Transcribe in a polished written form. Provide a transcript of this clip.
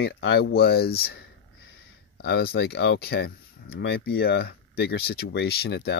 I was like, okay, it might be a bigger situation at that.